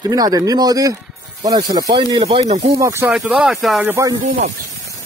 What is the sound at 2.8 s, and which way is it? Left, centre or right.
Speech, right.